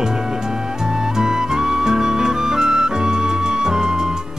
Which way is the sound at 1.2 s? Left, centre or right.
Right.